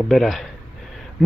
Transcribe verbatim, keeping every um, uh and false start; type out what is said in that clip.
Bit of.